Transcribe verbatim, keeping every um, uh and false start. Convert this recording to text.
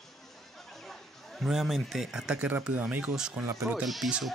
Nuevamente, ataque rápido de Amigos con la pelota al piso.